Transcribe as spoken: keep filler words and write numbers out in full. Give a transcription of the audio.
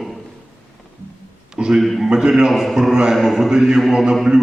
Уже матеріал збираємо, видаємо на блюдо.